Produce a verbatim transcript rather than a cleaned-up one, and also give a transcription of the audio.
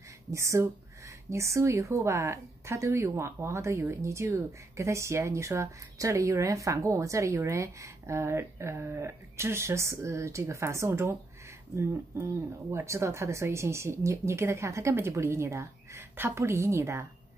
你搜，你搜以后吧，他都有网网上都有，你就给他写，你说这里有人反共，这里有人呃呃支持是这个反送中，嗯嗯，我知道他的所有信息，你你给他看，他根本就不理你的，他不理你的。